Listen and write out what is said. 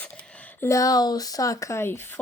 Leao, Saka i.